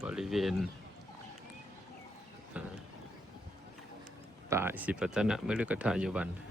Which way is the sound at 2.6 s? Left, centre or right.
Centre.